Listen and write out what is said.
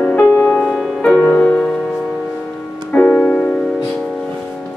(no speech)